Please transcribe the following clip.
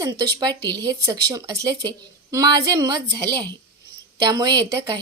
संतोष पाटील हेच सक्षम असल्याचे माझे मत झाले आहे. त्यामुळे येत्या काही